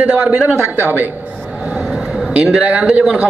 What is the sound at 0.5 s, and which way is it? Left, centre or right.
Speech, right.